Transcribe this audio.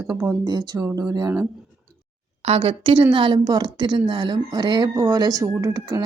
പൊന്തിയ ചൂടൂരാണ്. അകത്തിരുന്നാലും പുറത്തിരുന്നാലും ഒരേപോലെ ചൂടെടുക്കണ.